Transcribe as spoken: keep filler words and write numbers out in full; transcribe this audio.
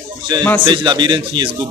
Masy. Przejść labirynt i nie zgubić.